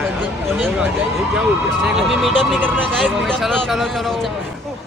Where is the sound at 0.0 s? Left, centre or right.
Centre.